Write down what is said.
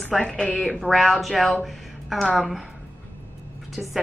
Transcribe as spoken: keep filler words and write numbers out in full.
Like a brow gel um, to set.